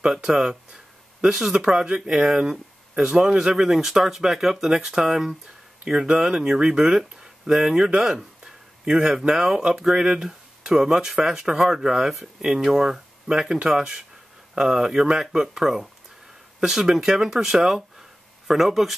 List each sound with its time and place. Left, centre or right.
0.1 s speech: centre
6.9 s speech: centre